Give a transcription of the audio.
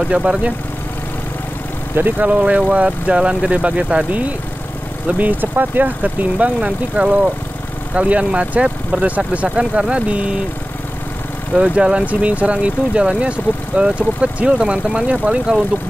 Jabarnya. Jadi kalau lewat Jalan Gede Bage tadi lebih cepat ya ketimbang nanti kalau kalian macet berdesak-desakan, karena di Jalan Cimincrang itu jalannya cukup kecil teman-teman ya. Paling kalau untuk